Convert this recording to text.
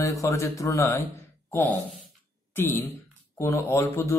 খরচের তুলনায় কম। 3, কোনো অল্প দূর।